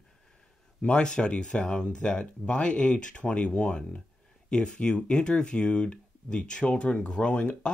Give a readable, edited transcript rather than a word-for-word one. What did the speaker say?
My study found that by age 21, if you interviewed the children growing